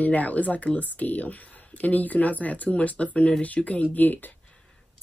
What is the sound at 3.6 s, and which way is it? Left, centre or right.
Speech, centre.